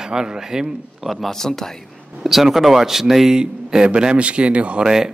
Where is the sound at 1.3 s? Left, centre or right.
Centre.